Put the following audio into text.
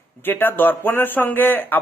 যেটা দর্পণের সঙ্গে।